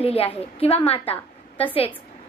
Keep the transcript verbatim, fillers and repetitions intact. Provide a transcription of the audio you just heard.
आहे किंवा माता, तसेच.